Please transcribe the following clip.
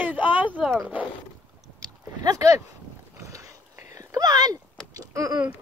Is awesome. That's good. Come on. Mm-mm.